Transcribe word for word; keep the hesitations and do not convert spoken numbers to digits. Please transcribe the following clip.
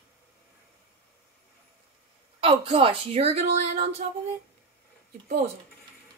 Oh gosh, you're gonna land on top of it? You bozo.